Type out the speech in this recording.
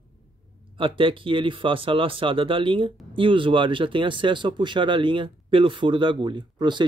até que ele faça a laçada da linha e o usuário já tem acesso a puxar a linha pelo furo da agulha.